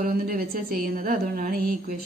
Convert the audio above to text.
ഓരോന്നിന്റെ വെച്ചാണ് ചെയ്യുന്നത്. അതുകൊണ്ടാണ് ഈ ഇക്വേഷൻ.